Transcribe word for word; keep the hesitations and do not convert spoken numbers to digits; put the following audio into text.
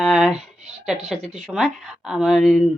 চারটে সাড়ে চারটের সময় আমার।